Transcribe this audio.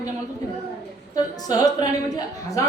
म्हणतो की नाही, तर सहस्त्राणी म्हणजे हजार.